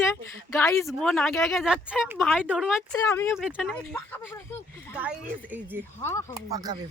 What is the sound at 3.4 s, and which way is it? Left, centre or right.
Speech, centre.